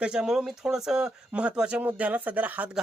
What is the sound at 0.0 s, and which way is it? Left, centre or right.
Speech, centre.